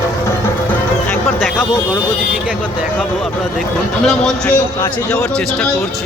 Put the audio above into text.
একবার দেখাবো গণপতিজিকে, একবার দেখাবো, আপনারা দেখুন। আমরা মঞ্চে কাছে যাওয়ার চেষ্টা করছি।